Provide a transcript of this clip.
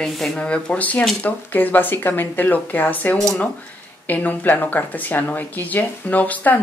39%, que es básicamente lo que hace uno en un plano cartesiano XY. No obstante,